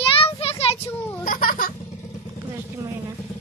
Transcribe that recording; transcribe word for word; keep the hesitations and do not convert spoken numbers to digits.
Я уже хочу. Подожди, Марина.